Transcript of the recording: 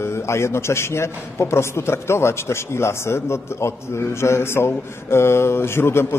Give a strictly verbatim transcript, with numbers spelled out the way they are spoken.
A jednocześnie po prostu traktować też i lasy, no, od, że są źródłem